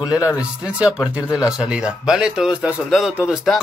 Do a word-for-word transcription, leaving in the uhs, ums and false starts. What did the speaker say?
La resistencia a partir de la salida, ¿vale? Todo está soldado, todo está.